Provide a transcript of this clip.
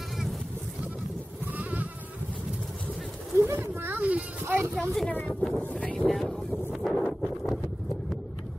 Even the moms are jumping around. I know.